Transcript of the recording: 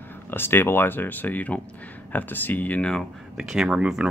A stabilizer so you don't have to see, you know, the camera moving